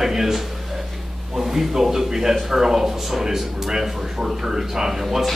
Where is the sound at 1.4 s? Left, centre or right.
Centre.